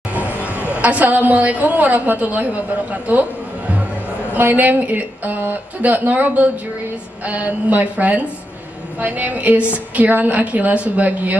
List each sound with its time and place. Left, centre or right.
0.4 s a woman's voice: right